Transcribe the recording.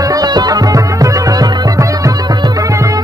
(no speech)